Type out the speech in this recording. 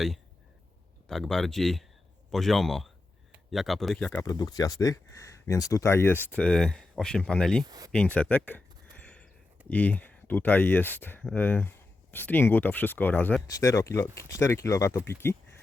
Tak bardziej poziomo. Jaka produkcja z tych. Więc tutaj jest 8 paneli, 500 i tutaj jest w stringu to wszystko razem 4 kWp.